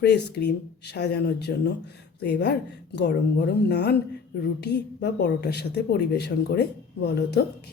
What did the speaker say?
Fresh cream সাজানোর জন্য। তো এবার গরম গরম নান, রুটি বা পরোটার সাথে পরিবেশন করে বলো তো।